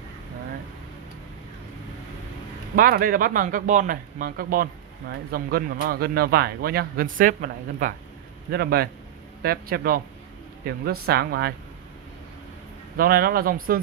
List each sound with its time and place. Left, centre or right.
2.7 s a man's voice: right
12.9 s a man's voice: right